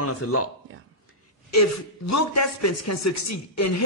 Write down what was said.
Of the law. Yeah. If Luke Despins can succeed in